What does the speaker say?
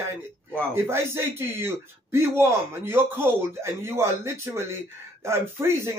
It. Wow. If I say to you, be warm, and you're cold, and you are literally freezing.